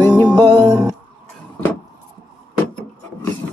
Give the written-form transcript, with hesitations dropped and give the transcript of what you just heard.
In your body.